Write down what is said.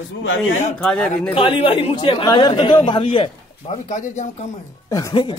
नहीं, काजर इन्हें काली वाली मुझे काजर तो दो भाभी है। भाभी काजर जाम कम है।